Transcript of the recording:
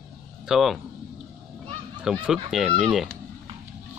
Thơm không? Thơm phức nhỉ, Min nhỉ?